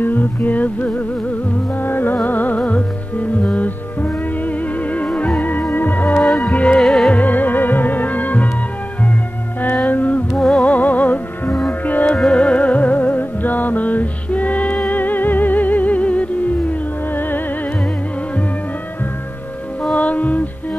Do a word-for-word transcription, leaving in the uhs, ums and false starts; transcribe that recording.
Gather lilacs in the spring again and walk together down a shady lane until.